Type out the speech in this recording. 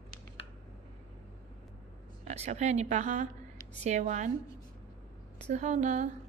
小朋友，你把它写完之后呢，